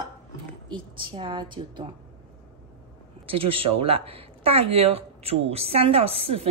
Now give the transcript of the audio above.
你看一掐就断，这就熟了。大约煮3到4分。